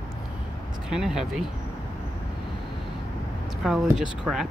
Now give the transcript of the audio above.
It's kind of heavy. It's probably just crap.